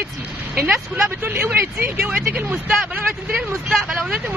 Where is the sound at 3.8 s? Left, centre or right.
Centre.